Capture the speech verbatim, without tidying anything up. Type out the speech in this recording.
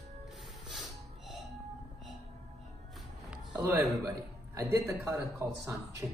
Hello everybody. I did the kata called Sanchin.